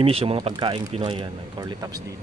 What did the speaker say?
Miss yung mga pagkain Pinoy yan. May curly tops dito.